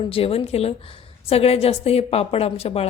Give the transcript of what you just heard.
जेवण केलं. सगळ्यात जास्त हे पापड आमच्या बाळा.